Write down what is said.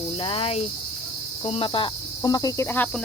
Gulay. Kung makikita hapon.